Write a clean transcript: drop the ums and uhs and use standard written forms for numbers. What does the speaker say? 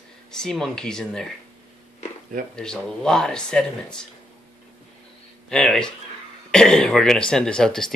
Sea monkeys in there. Yep. There's a lot of sediments. Anyways, we're gonna send this out to Steve.